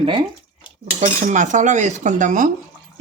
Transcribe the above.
ఇప్పుడు కొంచెం మసాలా వేసుకుందాము.